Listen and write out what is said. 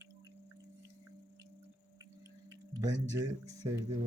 Bence sevdi.